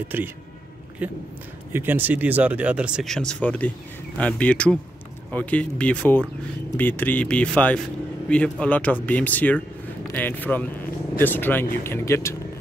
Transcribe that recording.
3. Okay, you can see these are the other sections for the B2. Okay, B4, B3, B5. We have a lot of beams here, and from this drawing you can get.